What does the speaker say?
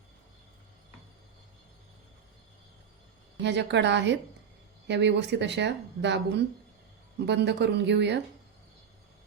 ह्या ज्या कडा आहेत ह्या व्यवस्थित अशा दाबून बंद करून घेऊयात.